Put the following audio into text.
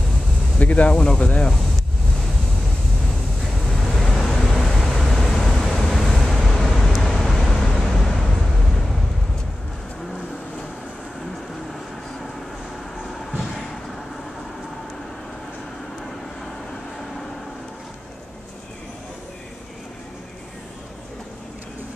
Look at that one over there.